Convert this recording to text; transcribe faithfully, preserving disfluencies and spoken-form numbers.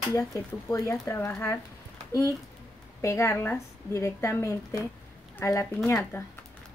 Que tú podías trabajar y pegarlas directamente a la piñata.